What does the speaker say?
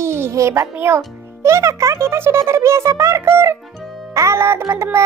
Hebat Mio. Ya kakak, kita sudah terbiasa parkur. Halo teman-teman.